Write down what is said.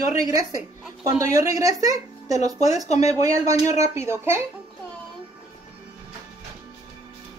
Yo regrese. Cuando yo regrese, te los puedes comer. Voy al baño rápido, ¿ok? Okay.